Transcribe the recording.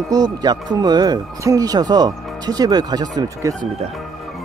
구급 약품을 챙기셔서 채집을 가셨으면 좋겠습니다.